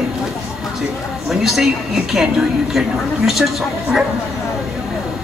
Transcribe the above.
See, when you say you can't do it, you can't do it. You said so. Okay?